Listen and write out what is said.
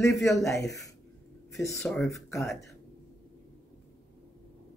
Live your life fi serve God.